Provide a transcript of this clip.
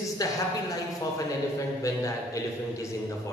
Is the happy life of an elephant when that elephant is in the forest.